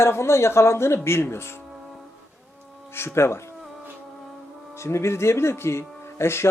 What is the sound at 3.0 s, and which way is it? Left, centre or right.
Speech, left.